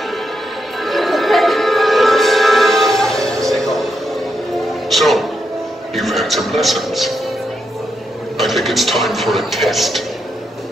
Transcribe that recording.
So, you've had some lessons. I think it's time for a test.